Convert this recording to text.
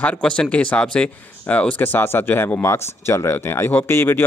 हर question के हिसाब से उसके साथ साथ जो है वो मार्क्स चल रहे होते हैं। I hope कि ये वीडियो।